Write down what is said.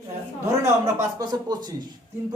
ধরে নাও আমরা 5 5 25, 3।